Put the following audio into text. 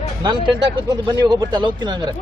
ನಾನು ಟೆಂಟ್ ಕೂತ್ಕೊಂಡು ಬನ್ನಿ, ಹೋಗ್ಬಿಡ್ತಾ ಅಲ್ಲಿ ಹೋಗ್ತೀನಿ ಹಂಗಾರೆ.